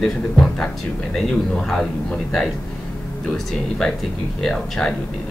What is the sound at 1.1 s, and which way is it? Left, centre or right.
Speech, centre.